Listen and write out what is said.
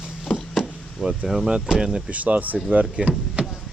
От, геометрія не пішла, всі дверки.